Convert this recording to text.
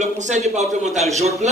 Konsèy dépatmantal jòdla.